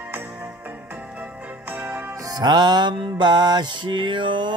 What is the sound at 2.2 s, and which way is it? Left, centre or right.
Music, right.